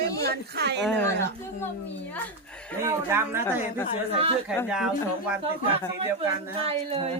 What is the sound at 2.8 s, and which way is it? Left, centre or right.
Speech, centre.